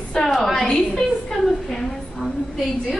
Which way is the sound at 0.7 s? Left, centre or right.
Centre.